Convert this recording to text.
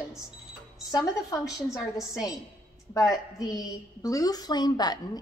Some of the functions are the same, but the blue flame button